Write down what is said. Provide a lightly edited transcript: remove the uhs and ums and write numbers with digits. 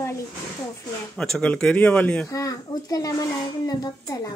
वाली टॉफी है। अच्छा, कलकेरिया वाली है। हाँ, उसका नाम है नमक तलाव।